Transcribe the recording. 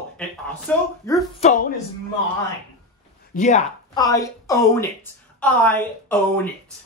And also, your phone is mine. Yeah, I own it. I own it.